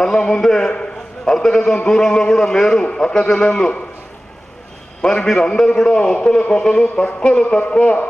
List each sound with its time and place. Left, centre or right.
0.0 s a man's voice: centre
5.0 s a man's voice: centre